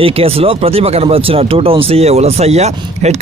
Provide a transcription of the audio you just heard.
ఈ కేసులో ప్రతిభ కనబరిచిన 2 town CA Ulasayya, head